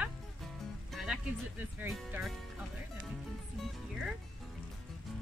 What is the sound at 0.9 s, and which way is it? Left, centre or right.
Music, centre.